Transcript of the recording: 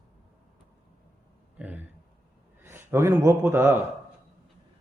예. 여기는 무엇보다